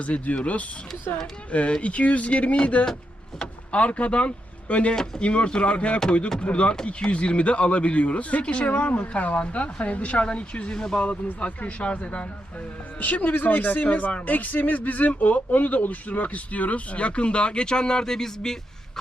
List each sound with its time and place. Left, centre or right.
0.0 s speech: left
1.1 s speech: left
1.5 s speech: left
10.8 s speech: centre
11.0 s speech: left
13.3 s speech: left
14.3 s speech: left; by 18.5 s centre